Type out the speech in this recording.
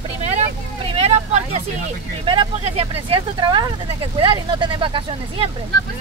Primero porque si aprecias tu trabajo lo tenés que cuidar y no tenés vacaciones siempre. No, pues.